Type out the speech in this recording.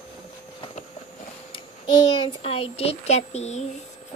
And I did get these.